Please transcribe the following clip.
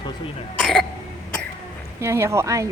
โชว์สู้หน่อย เฮียเขาไอ